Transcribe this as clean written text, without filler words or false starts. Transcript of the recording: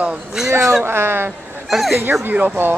You know, I'm saying you're beautiful.